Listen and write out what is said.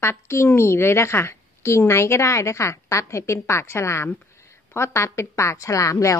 ตัดกิ่งนี่เลยนะคะ กิ่งไหนก็ได้นะคะ ตัดให้เป็นปากฉลาม พอตัดเป็นปากฉลามแล้ว